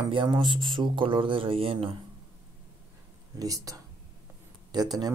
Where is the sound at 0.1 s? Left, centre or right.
Centre.